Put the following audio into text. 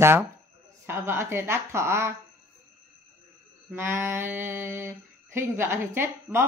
Sao? Sợ vợ thì đắc thọ, mà khinh vợ thì chết bó.